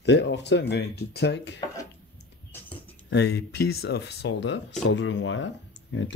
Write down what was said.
Thereafter, I'm going to take a piece of soldering wire. I'm going to